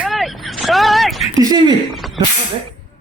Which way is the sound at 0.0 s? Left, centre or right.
Centre.